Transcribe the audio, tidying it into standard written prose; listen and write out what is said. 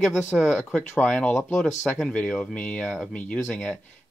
Give this a quick try, and I'll upload a second video of me using it.